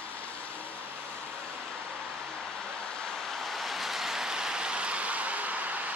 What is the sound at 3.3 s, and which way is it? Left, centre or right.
Vehicle, centre.